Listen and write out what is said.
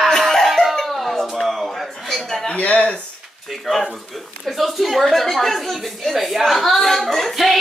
Oh, wow. Take that out. Yes. Take out was good. Because those two words are hard to even do it, yeah. Like this.